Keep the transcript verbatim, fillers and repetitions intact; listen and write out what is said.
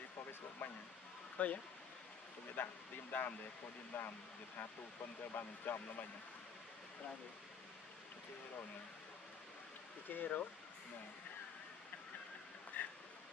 ផ Facebook មិញ ឃើញទេ គេដាក់ឌីមដាមទេពោឌីមដាមគេថាទូកុនទៅបានបញ្ចប់แล้วមិញ ណាគេ គេរោហ្នឹង គេរោ ណា។